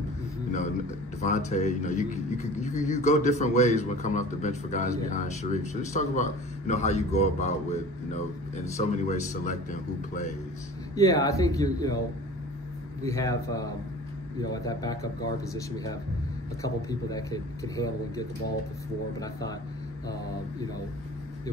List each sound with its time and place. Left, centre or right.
1.2 s a man's voice: left
11.0 s a man's voice: centre
13.0 s a man's voice: centre